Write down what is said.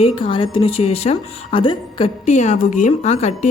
കാലത്തിനു ശേഷം അത് കട്ടിയാവുകയും ആ കട്ടി.